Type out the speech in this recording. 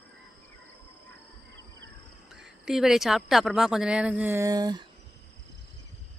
Tea வடையை சாப்பிட்டு அப்புறமா கொஞ்சம் நேரம்.